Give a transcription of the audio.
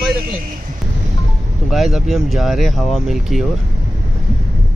तो गाइस अभी हम जा रहे हैं हवा महल की ओर।